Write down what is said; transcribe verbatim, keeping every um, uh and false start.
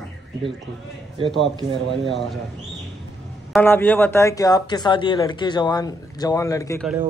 बिल्कुल, ये तो आपकी मेहरबानी है। आज़ाद, आप ये बताएं कि आपके साथ ये लड़के जवान जवान लड़के खड़े।